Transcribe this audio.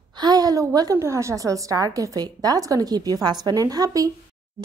Hi, hello, welcome to Harsha's Star Cafe. That's gonna keep you fast, fun and happy.